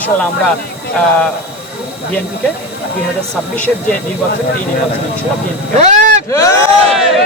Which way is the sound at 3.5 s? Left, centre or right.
Centre.